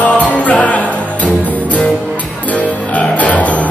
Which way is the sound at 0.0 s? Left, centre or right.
Left.